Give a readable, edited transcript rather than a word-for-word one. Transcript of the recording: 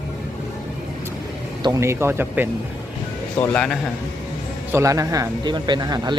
ตรงนี้ก็จะเป็น โซนร้านอาหาร โซนร้านอาหารที่มันเป็นอาหารทะเล